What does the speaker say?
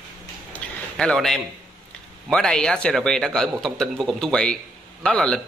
Hello anh em. Mới đây CRV đã gửi một thông tin vô cùng thú vị. Đó là lịch.